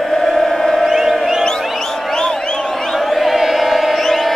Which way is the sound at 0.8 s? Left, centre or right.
Centre.